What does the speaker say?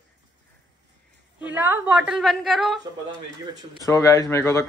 हिलाओ, बॉटल बंद करो। सब बादाम एक ही में। सो गाइस मेरे को तो।